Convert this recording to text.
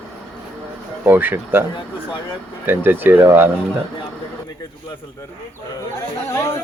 पाहू शकता त्यांच्या चेहऱ्यावर आनंद. आमच्याकडून काही चुकलं असेल तर.